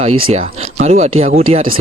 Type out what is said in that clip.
ကြီးဆရာငါတို့က109 110။